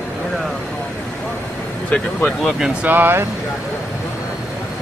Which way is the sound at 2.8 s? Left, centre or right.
Right.